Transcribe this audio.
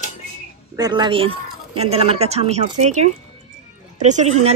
verla bien. Vean, de la marca Tommy Hilfiger. Precio original.